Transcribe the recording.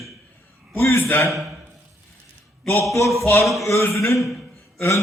Bu yüzden Doktor Faruk Özlü'nün